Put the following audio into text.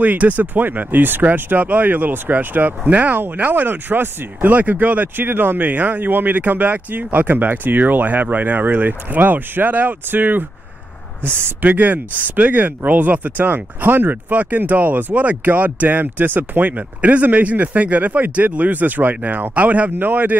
Disappointment. You scratched up? Oh, you're a little scratched up. Now I don't trust you. You're like a girl that cheated on me, huh? You want me to come back to you? I'll come back to you. You're all I have right now, really. Wow, shout out to Spigen. Spigen rolls off the tongue. 100 fucking dollars. What a goddamn disappointment. It is amazing to think that if I did lose this right now, I would have no idea.